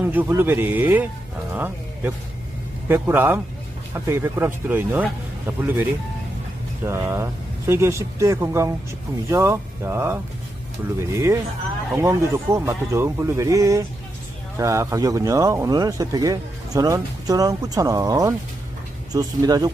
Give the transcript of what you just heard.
주 블루베리, 자, 100g, 한 팩에 100g씩 들어있는, 자, 블루베리. 자, 세계 10대 건강식품이죠. 자, 블루베리. 건강도 좋고 맛도 좋은 블루베리. 자, 가격은요, 오늘 세 팩에 9,000원, 9,000원, 9,000원. 좋습니다.